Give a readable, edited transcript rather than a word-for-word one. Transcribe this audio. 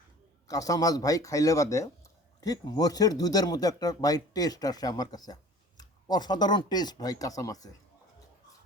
কাঁচা মাছ ভাই খাইলে বাদে ঠিক মোষের দুধের মধ্যে একটা ভাই টেস্ট আসে আমার কাছে, অসাধারণ টেস্ট ভাই কাঁচা মাছের।